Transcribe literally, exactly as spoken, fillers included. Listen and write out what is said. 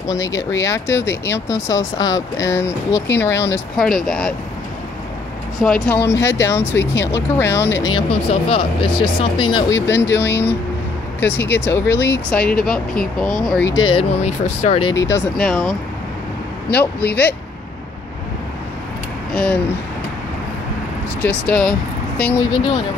When they get reactive, they amp themselves up, and looking around is part of that. So I tell him head down so he can't look around and amp himself up. It's just something that we've been doing 'cause he gets overly excited about people, or he did when we first started. He doesn't now. Nope, leave it. And it's just a thing we've been doing ever.